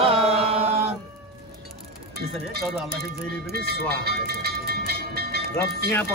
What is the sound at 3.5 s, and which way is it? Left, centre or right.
Speech, right.